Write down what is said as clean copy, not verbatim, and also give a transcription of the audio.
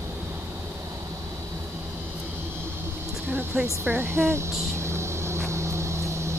It's got a place for a hitch.